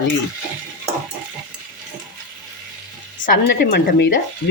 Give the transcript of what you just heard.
సన్నటి మంట మీద.